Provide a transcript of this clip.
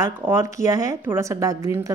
और किया है, थोड़ा सा डार्क ग्रीन।